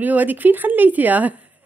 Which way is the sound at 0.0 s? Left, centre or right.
Right.